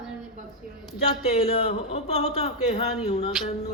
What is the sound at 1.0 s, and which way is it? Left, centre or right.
A man's voice, left.